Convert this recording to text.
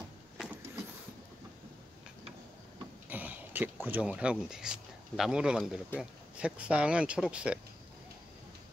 이렇게 고정을 해보면 되겠습니다. 나무로 만들었고요. 색상은 초록색.